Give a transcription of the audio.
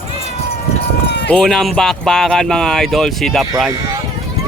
Unang bakbakan, mga idol, si The Prime.